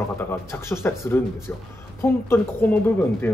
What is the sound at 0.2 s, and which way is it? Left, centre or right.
Speech, centre.